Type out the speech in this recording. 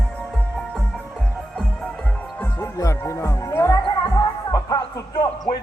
สุดยอดพี่น้อง ปะทะสุดยอดมวย